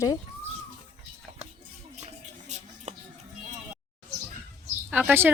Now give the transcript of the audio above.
আকাশের।